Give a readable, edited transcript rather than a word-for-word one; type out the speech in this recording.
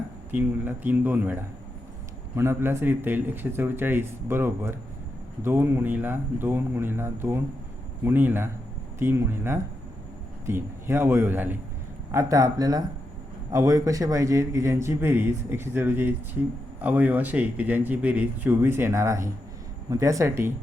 3 गुणिला 3 दोन वेळा. म्हणून आपल्याला असं लिहिता येईल, 144 बरोबर 2 गुणिला 2 गुणिला 2 गुणिला 3 गुणिला 3. हे अवयव झाले. आता आपल्याला अवयव कसे पाहिजेत की ज्यांची बेरीज 144ची अवयव असे की ज्यांची बेरीज 24 येणार आहे. मग त्यासाठी.